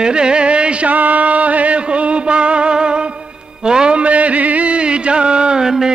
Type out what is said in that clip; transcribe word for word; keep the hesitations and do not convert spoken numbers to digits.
मेरे शाह खूबा ओ मेरी जान।